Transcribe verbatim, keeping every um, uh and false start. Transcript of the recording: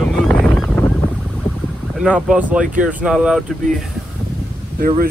Movie. And now Buzz Lightyear is not allowed to be the original.